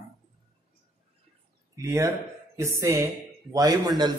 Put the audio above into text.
Clear? किससे? वायुमंडल।